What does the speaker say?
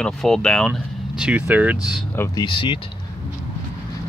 Going to fold down 2/3 of the seat.